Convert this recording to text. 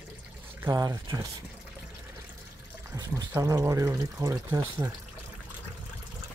Stara česma. Kad smo stanovali u Nikole Tesle.